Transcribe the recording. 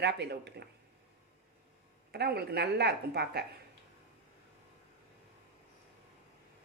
Drop இதில் விட்டுக்கலாம். அப்போ தான் உங்களுக்கு நல்லா இருக்கும் பார்க்க.